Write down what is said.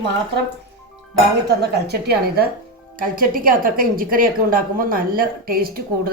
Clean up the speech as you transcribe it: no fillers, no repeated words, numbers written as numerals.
മാത്രം വാങ്ങിത്തന്ന കൽച്ചട്ടിയാണിത്. കൽച്ചട്ടിക്കകത്തൊക്കെ ഇഞ്ചിക്കറിയൊക്കെ ഉണ്ടാക്കുമ്പോൾ നല്ല ടേസ്റ്റ് കൂടുതൽ.